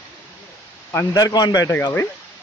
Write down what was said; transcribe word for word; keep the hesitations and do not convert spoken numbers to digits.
अंदर कौन बैठेगा भाई?